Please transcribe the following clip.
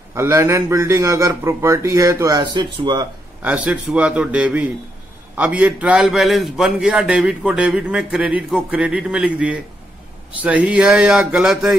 Land and building अगर property है तो एसेट्स हुआ, एसेट्स हुआ तो डेबिट। अब ये ट्रायल बैलेंस बन गया, डेबिट को डेबिट में, क्रेडिट को क्रेडिट में लिख दिए। सही है या गलत है?